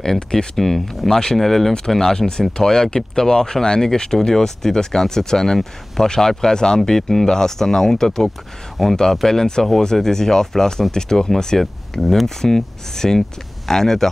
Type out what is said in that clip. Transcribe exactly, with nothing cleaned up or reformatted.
Entgiften. Maschinelle Lymphdrainagen sind teuer, gibt aber auch schon einige Studios, die das Ganze zu einem Pauschalpreis anbieten. Da hast du dann einen Unterdruck und eine Balancerhose, die sich aufblasst und dich durchmassiert. Lymphen sind eine der